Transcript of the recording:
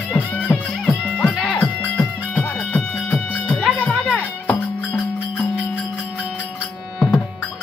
வாங்க. வாங்க. வாங்க.